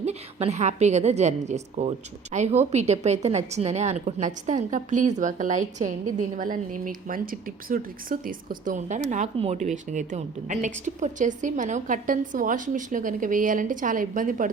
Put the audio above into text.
మనం హ్యాపీగా జర్నీ చేసుకోవచ్చు. I hope ఈ టిప్ అయితే నచ్చిందని అనుకుంటున్నాను. నచ్చితే కనుక ప్లీజ్ ఒక లైక్ చేయండి. దీనివల్ల నేను మీకు మంచి టిప్స్ ట్రిక్స్ తీసుకొస్తూ ఉంటాను, నాకు మోటివేషన్ అయితే ఉంటుంది. And next tip వచ్చేసి మనం కర్టన్స్ వాషింగ్ మిషన్లో కనుక వేయాలంటే చాలా ఇబ్బంది పడుతూ